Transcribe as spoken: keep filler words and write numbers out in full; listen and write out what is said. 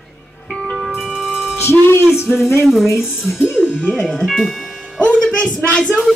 Cheers for the memories. Yeah. All the best, Mazzle.